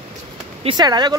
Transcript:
इस साइड आ जा।